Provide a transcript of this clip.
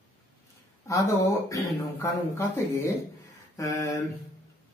ᱟᱫᱚ ᱱᱚᱝᱠᱟ ᱱᱚᱝᱠᱟ ᱛᱮᱜᱮ᱾